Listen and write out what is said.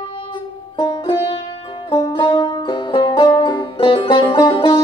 (no speech)